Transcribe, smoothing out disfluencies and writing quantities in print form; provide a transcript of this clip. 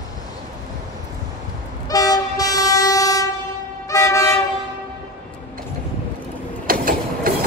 (no speech)